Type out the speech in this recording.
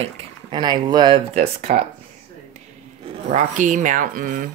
And I love this cup. Rocky Mountain.